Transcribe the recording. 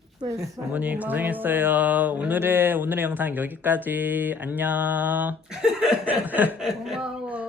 수고했어. 어머니 고마워. 고생했어요. 오늘의 영상 여기까지. 안녕. 고마워.